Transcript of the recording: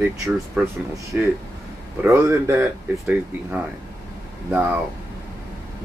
Pictures, personal shit. But other than that, it stays behind. Now,